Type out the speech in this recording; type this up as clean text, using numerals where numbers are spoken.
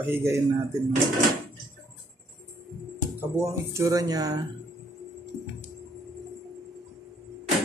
Pahigain natin, no? Kabuang itsura niya.